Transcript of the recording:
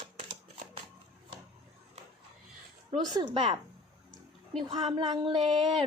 รู้สึกแบบ มีความลังเล